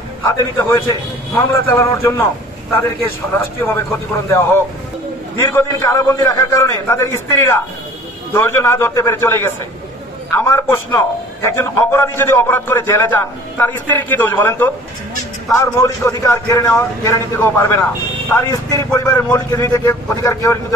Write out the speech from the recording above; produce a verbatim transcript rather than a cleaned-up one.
হাতে নিতে হয়েছে মামলা চালানোর জন্য, তাদেরকে রাষ্ট্রীয়ভাবে ক্ষতিপূরণ দেওয়া হোক। দীর্ঘদিন কারাবন্দী রাখার কারণে তাদের স্ত্রীরা ধৈর্য না ধরতে পেরে চলে গেছে। আমার প্রশ্ন, একজন অপরাধী যদি অপরাধ করে জেলে যান, তার স্ত্রীর কি দোষ বলেন তো? তার মৌলিক অধিকার কেড়ে নেওয়া কেড়ে নিতে কেউ পারবে না। তার স্ত্রী পরিবারের মৌলিক অধিকার কেউ নিতে।